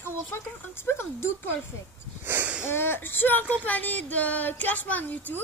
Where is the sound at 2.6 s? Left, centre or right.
Left.